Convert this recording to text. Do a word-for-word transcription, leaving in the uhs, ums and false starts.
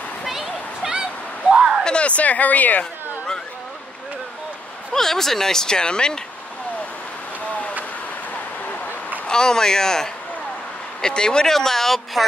Hello, sir. How are you? Well, that was a nice gentleman. Oh my God. If they would allow parking.